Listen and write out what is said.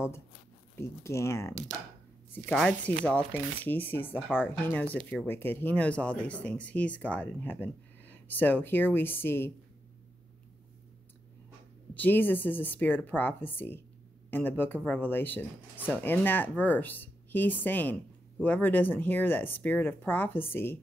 Began. See, God sees all things. He sees the heart. He knows if you're wicked. He knows all these things. He's God in heaven. So here we see Jesus is a spirit of prophecy in the book of Revelation. So in that verse, he's saying, whoever doesn't hear that spirit of prophecy,